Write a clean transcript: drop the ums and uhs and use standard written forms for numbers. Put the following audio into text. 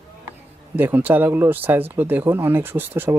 দেখুন চারাগুলোর সাইজগুলো দেখুন, অনেক সুস্থ সবল।